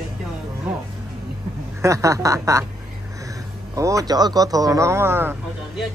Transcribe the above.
Ủa chỗ có thồ nó mà.